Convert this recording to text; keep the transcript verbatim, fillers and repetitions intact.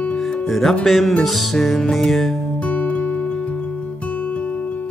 That I've been missing you.